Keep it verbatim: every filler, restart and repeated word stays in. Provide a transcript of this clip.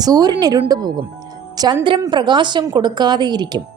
സൂര്യൻ ഇരുണ്ടുപോകും, ചന്ദ്രൻ പ്രകാശം കൊടുക്കാതെയിരിക്കും.